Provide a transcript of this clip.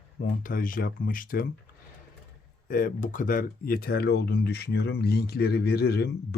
Montaj yapmıştım. Bu kadar yeterli olduğunu düşünüyorum. Linkleri veririm.